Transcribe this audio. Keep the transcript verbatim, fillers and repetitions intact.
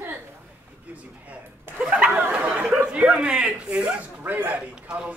He gives you head. Damn it! And he's great at it. He cuddles.